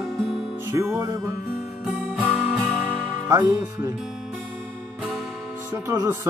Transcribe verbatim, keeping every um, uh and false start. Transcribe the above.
чего-либо. А если все то же самое?